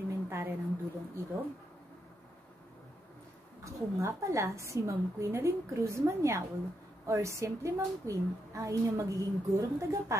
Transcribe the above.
Elementarya ng Dulong Ilog. Ako nga pala si Ma'am Queenalyn Cruz Manyaul or simply Ma'am Queen, ang inyong magiging gurong tagapa.